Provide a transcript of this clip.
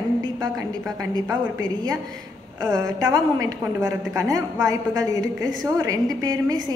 கண்டிப்பாக கண்டிப்பாக கண்டிப்பாக ஒரு பெரிய டவர் மூமெண்ட் கொண்டு வரதுக்கான வாய்ப்புகள் இருக்குது. ஸோ ரெண்டு பேருமே.